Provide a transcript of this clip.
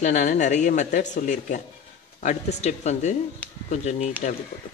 நான் நிறைய மெத்தட் சொல்லியிருக்கேன். அடுத்த ஸ்டெப் வந்து கொஞ்சம் நீட்டாக அப்படி போட்டுக்கணும்.